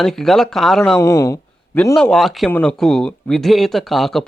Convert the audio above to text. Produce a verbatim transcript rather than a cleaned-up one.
దానికి గల కారణము విన్న వాక్యమునకు విధేయత కాక.